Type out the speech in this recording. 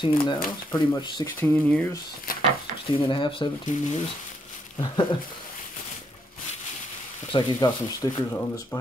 Now. It's pretty much 16 years, 16 and a half, 17 years. Looks like he's got some stickers on this bike.